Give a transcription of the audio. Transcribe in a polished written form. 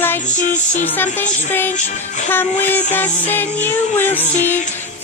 Like to see something strange? Come with us and you will see.